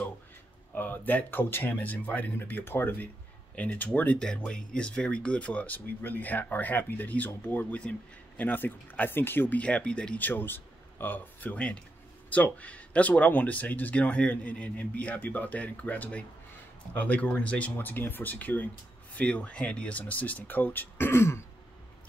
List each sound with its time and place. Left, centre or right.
0.7 s speech: left
4.2 s speech: centre; by 9.6 s left
9.6 s speech: centre; by 21.4 s left